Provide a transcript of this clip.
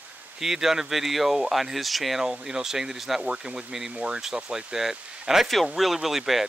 He had done a video on his channel, you know, saying that he's not working with me anymore and stuff like that. And I feel really, really bad.